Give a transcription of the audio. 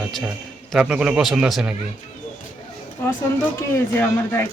আচ্ছা, তো আপনার কোনো পছন্দ আছে নাকি? পছন্দ কি, যে আমার গায়ে।